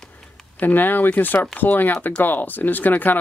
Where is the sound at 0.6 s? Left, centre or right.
Left.